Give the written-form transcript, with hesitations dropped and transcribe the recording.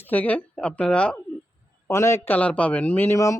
থেকে আপনারা অনেক কালার পাবেন, মিনিমাম।